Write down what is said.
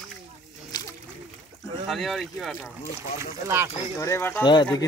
হ্যাঁ, দেখি।